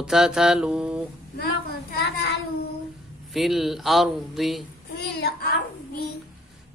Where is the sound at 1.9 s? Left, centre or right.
Left.